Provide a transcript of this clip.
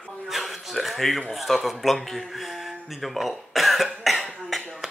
Het is echt helemaal staat dat blankje. Niet normaal.